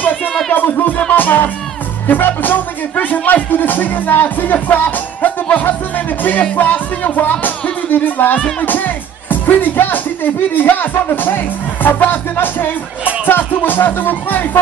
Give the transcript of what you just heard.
Flexing like I was losing my mind. The rappers only envision life through the CNI, CFI. Nothing but hustling and being fly, seeing why we be leading lives in the game. Greedy guys keep their beady eyes on the fame. I rise and I came, ties to a size of a claim.